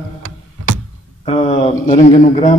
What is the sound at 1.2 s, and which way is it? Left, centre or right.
A man's voice, left.